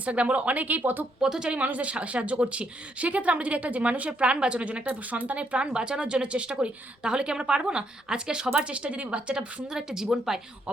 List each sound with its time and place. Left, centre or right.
0.0 s speech: right
1.2 s a woman's voice: centre
1.5 s speech: right
4.9 s speech: right
8.7 s speech: right
9.7 s a woman's voice: centre